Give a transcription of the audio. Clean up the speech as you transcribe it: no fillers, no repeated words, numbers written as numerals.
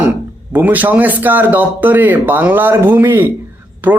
ভূমি সংস্কার দপ্তরে বাংলার ভূমি।